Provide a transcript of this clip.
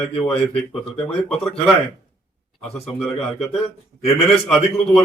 की बाबा हे फेक पत्र. त्यामुळे हे पत्र खरं आहे असं समजायला काय हरकत आहे. MNS अधिकृत.